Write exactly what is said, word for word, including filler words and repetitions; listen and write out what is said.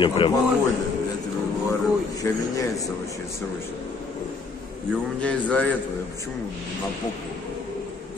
Прям. Погода, я тебе говорю, сейчас меняется вообще срочно. И у меня из-за этого, я почему на попу?